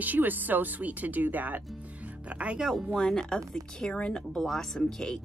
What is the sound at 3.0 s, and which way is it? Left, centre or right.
Speech, centre.